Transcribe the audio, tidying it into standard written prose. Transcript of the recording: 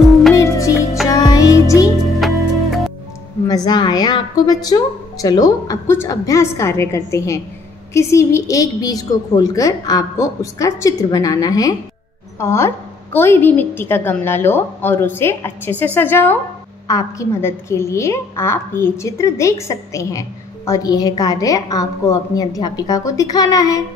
मिर्ची चाय जी। मज़ा आया आपको बच्चों? चलो अब कुछ अभ्यास कार्य करते हैं। किसी भी एक बीज को खोलकर आपको उसका चित्र बनाना है और कोई भी मिट्टी का गमला लो और उसे अच्छे से सजाओ। आपकी मदद के लिए आप ये चित्र देख सकते हैं और यह कार्य आपको अपनी अध्यापिका को दिखाना है।